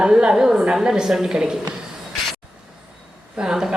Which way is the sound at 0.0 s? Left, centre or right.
Centre.